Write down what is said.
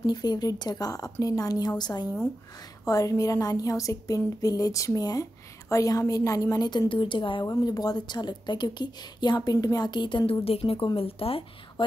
अपनी फेवरेट जगह अपने नानी हाउस I हूँ और मेरा नानी हाउस एक पिंड विलेज में है और यहाँ मेरी नानी माँ ने तंदूर जगाया हुआ है। मुझे बहुत अच्छा लगता है क्योंकि यहाँ पिंड में आके ही तंदूर देखने को मिलता है। और।